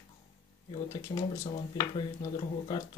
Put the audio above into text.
И вот таким образом он перепрыгивает на другую карту.